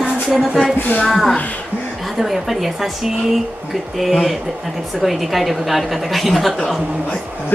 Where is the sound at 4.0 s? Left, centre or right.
Centre.